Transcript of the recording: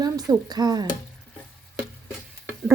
ริ่มสุกค่ะ